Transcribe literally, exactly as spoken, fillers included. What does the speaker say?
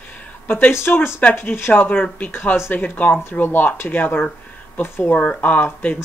But they still respected each other because they had gone through a lot together before uh, things.